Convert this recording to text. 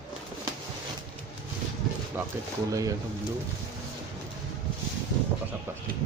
Bakit kulay ano blue? Baka sa plastic.